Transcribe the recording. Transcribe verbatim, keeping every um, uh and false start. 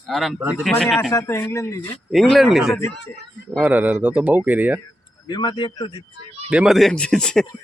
આરામ. જીતવાની આશા તો ઇંગ્લેન્ડની છે. ઇંગ્લેન્ડની છે? જીતશે. અરે અરે, તો તો બહુ કરી યાર. બેમાંથી એક તો જીતશે. બેમાંથી એક જીતશે.